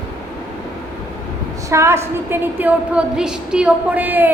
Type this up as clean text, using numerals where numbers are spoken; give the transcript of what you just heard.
শ্বাস নিতে নিতে ওঠো, দৃষ্টি ওপরে।